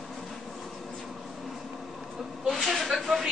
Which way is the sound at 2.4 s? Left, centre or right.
Centre.